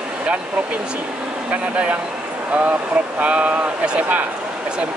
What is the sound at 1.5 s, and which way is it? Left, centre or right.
Speech, right.